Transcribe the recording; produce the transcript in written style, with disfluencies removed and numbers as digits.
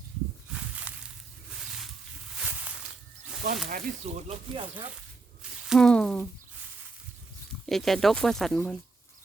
ก้อนหาพิสูจน์เราเพียบครับ เดี๋ยวจะดกว่าสันมัน